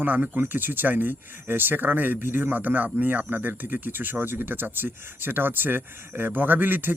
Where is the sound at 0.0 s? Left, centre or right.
Right.